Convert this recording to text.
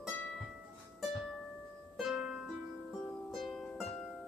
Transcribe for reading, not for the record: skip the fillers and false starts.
(no speech)